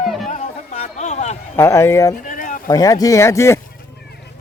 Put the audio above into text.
เอาแหที่แหที่